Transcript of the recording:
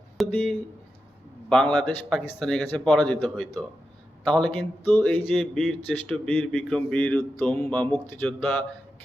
যদি বাংলাদেশ পাকিস্তানের কাছে পরাজিত হইতো, তাহলে কিন্তু এই যে বীর শ্রেষ্ঠ বীর বিক্রম বীর উত্তম বা মুক্তিযোদ্ধা।